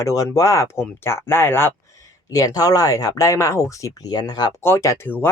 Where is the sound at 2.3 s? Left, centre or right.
Left.